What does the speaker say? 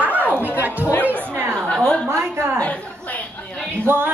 Wow, we got toys now. Oh my God. One.